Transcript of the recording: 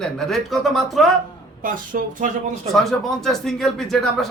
Rate কত মাত্র? 500, 650 টাকা। 650 সিঙ্গেল পিস, যেটা আমরা।